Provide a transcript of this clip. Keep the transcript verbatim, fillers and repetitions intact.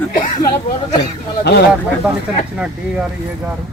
మైబాద్ నుంచి వచ్చిన డి గారు, ఏ గారు.